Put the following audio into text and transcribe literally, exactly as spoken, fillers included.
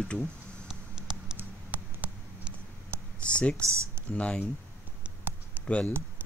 To six nine twelve.